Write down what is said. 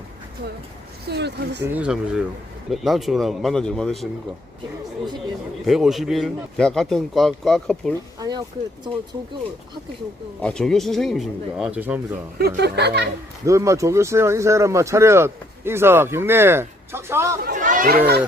저요? 25. 인사 한번 해주세요. 남자친구랑 만난 지 얼마나 됐습니까? 51. 150일. 대학 같은 과 커플? 아니요, 저 조교, 학교 조교. 아, 조교 선생님이십니까? 아, 죄송합니다. 아. 너 임마 조교 선생님 인사해라, 임마. 차렷. 인사, 경례. 그래.